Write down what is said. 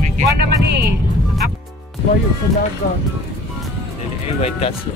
Kuha naman eh. Bayo sa dagat. Dili ay White Castle.